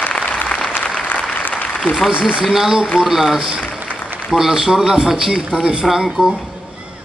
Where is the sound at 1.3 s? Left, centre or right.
Left.